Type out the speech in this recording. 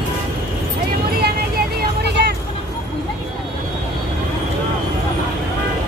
এই যে মুড়ি গান, এই যে এদিকে মুড়ি গান।